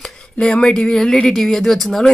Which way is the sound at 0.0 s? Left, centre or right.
Centre.